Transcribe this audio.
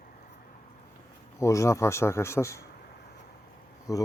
Orijinal parça arkadaşlar. Böyle.